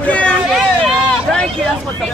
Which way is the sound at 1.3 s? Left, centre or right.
Centre.